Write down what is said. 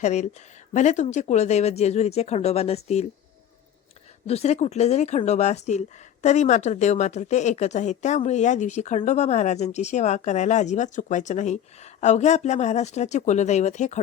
ठरेल. भले तुमचे कुळदैवत जेजुरीचे खंडोबा नसतील, दुसरे कुठले जरी खंडोबा असतील तरी मात्र देव मात्र ते एकच आहे. त्यामुळे या दिवशी खंडोबा महाराजांची सेवा करायला अजिबात चुकवायचं नाही. अवघ्या आपल्या महाराष्ट्राचे कुलदैवत हे.